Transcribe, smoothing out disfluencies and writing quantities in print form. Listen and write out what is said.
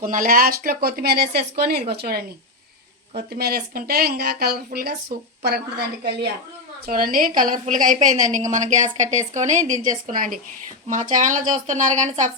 లాస్ట్లో కొత్తిమీర వేసేసుకొని ఇదిగో చూడండి, కొత్తిమీర వేసుకుంటే ఇంకా కలర్ఫుల్గా సూపర్గా ఉంటుందండి కలియా. చూడండి కలర్ఫుల్గా అయిపోయిందండి. ఇంకా మనం గ్యాస్ కట్టేసుకొని దించేసుకున్నాండి. మా ఛానల్ చూస్తున్నారు కానీ.